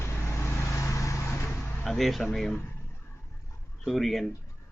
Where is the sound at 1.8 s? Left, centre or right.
Centre.